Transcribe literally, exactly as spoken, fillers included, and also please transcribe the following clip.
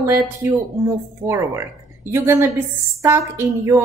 Let you move forward. You're gonna be stuck in your